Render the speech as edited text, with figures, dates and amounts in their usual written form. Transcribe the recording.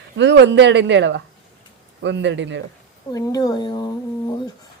ಇದು ಒಂದೆರಡಿಂದ ಹೇಳವ, ಒಂದೆರಡಿಂದ ಹೇಳು. 1, 3.